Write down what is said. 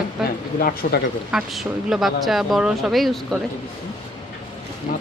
হ্যাঁ, এগুলো 800 টাকা করে। 800। এগুলো বাচ্চা বড় সবাই ইউজ করে।